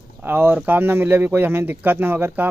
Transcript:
और काम ना मिले भी कोई हमें दिक्कत ना हो। अगर काम।